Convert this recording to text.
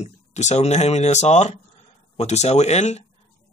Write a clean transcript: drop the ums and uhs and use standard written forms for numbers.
تساوي النهاية من اليسار وتساوي L.